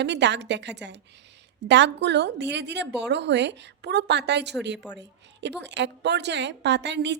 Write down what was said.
দাগ দেখা যায়। দাগগুলো ধীরে ধীরে বড় হয়ে পুরো পাতায় ছড়িয়ে পড়ে এবং এক পর্যায়ে পাতার নিচ।